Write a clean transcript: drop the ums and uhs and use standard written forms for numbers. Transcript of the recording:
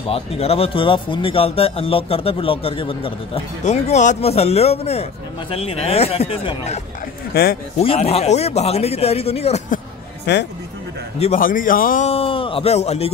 बात नहीं कर रहा, बस थोड़ी बार फोन निकालता है, अनलॉक करता है, फिर लॉक करके बंद कर देता है। तुम क्यों हाथ मसल रहे हो अपने? मसल नहीं रहा है, प्रैक्टिस कर रहा हूँ। हैं? वो ये भागने की तैयारी तो नहीं कर रहा है? ये भागने की, हाँ अबे अली।